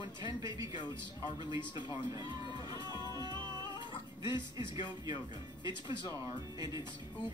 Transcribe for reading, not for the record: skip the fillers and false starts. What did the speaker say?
When 10 baby goats are released upon them. This is goat yoga. It's bizarre and it's